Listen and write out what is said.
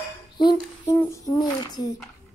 הנה, הנה, הנה.